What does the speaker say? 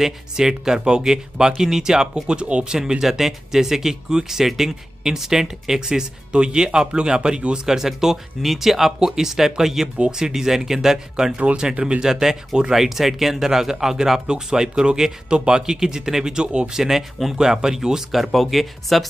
Set कर पाओगे। बाकी नीचे आपको कुछ ऑप्शन मिल जाते हैं जैसे कि quick setting, instant access, तो ये आप लोग यहाँ पर यूज कर सकते हो। नीचे आपको इस टाइप का ये बॉक्सी डिजाइन के अंदर कंट्रोल सेंटर मिल जाता है और राइट साइड के अंदर अगर आप लोग स्वाइप करोगे तो बाकी के जितने भी जो ऑप्शन है उनको यहाँ पर यूज कर पाओगे। सब।